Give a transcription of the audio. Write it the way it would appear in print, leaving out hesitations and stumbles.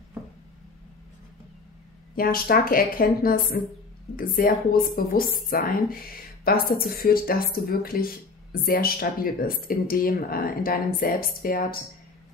Ja, starke Erkenntnis, ein sehr hohes Bewusstsein, was dazu führt, dass du wirklich sehr stabil bist in deinem Selbstwert.